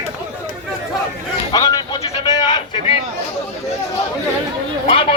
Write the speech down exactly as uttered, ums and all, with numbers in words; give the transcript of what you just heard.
আগামী পঁচিশে মে আসছে দিন। মা।